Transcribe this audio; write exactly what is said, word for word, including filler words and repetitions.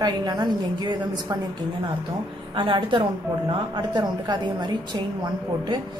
இல்லைன்னா நீங்கள் எங்கேயோ ஏதோ மிஸ் பண்ணியிருக்கீங்கன்னு அர்த்தம். அண்ட் அடுத்த ரவுண்ட் போடலாம். அடுத்த ரவுண்டுக்கு அதே மாதிரி செயின் ஒன் போட்டு.